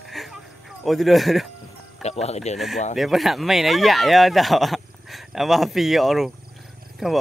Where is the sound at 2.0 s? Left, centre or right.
Left.